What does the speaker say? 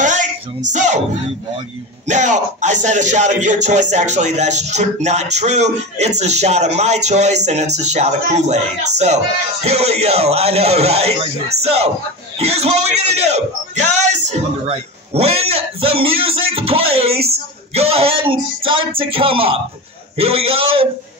Right, so now I said a shot of your choice. Actually, that's not true. It's a shot of my choice, and it's a shot of Kool-Aid. So here we go. I know, right? So here's what we're going to do. Guys, On the right. When the music plays, go ahead and start to come up. Here we go.